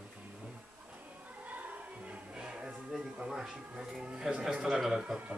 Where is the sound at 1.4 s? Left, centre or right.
Right.